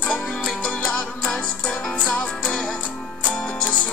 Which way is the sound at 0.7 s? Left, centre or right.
Left.